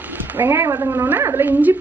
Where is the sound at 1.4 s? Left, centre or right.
Right.